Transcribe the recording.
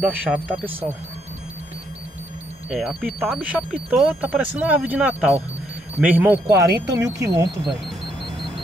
Da chave, tá, pessoal? É, apitar, a bicha apitou, tá parecendo uma árvore de Natal. Meu irmão, 40 mil quilômetros, velho.